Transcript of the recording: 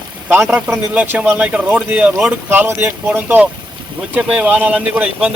Contractor నిర్లక్ష్యం వలన ఇక్కడ రోడ్డు కాలువ తీయకపోవడంతో వచ్చేపోయే వాహనాలన్నీ కూడా ఇబ్బంది.